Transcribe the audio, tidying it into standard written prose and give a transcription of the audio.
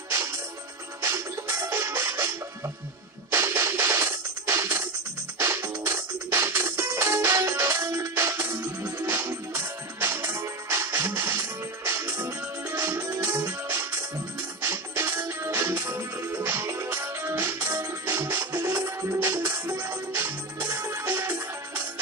(no speech)